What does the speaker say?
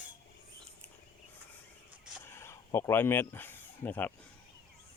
600 เมตรนะครับ